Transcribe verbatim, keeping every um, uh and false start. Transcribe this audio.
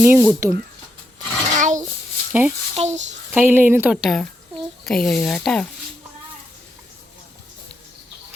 ഇനിയും കുത്തും. ഏ, കയ്യിലതിന് തൊട്ടാ കൈ കഴുകാട്ടാ.